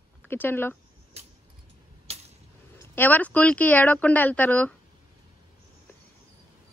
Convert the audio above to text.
కిచెన్లో. ఎవరు స్కూల్కి ఏడవకుండా వెళ్తారు?